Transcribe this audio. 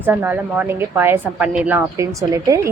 ரம்ஜான்னால மார்னிங்கே பாயசம் பண்ணிடலாம் அப்படின்னு சொல்லிட்டு.